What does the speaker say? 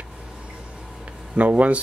Now once